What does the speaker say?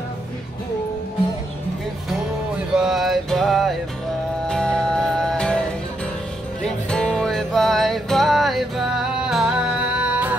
Ficou. Quem foi, vai, vai, vai. Quem foi, vai, vai, vai.